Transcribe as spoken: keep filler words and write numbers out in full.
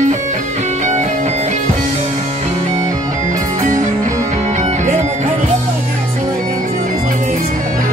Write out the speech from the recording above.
Damn, I kind of look like Axl right now, too, in his old age.